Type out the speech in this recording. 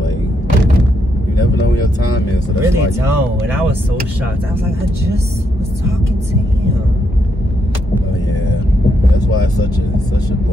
Like, you never know when your time is. So that's really don't. And I was so shocked. I was like, I just was talking to him. Oh yeah, that's why it's such a